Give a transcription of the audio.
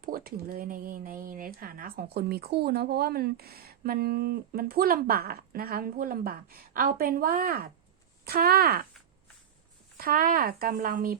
พูดถึงเลยในฐานะของคนมีคู่เนาะเพราะว่า มันพูดลำบากนะคะ มันพูดลำบาก เอาเป็นว่า ถ้ากำลังมี